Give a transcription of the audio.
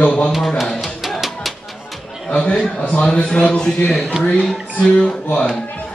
Go one more match. Okay, autonomous mode will begin in 3, 2, 1.